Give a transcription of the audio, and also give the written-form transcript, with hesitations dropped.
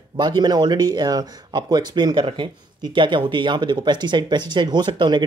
बाकी मैंने ऑलरेडी आपको एक्सप्लेन कर रखे हैं कि क्या क्या होती है। यहाँ पे देखो पेस्टिसाइड हो सकता है।